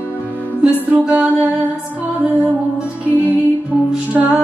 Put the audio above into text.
Wystrugane z kory łódki puszcza.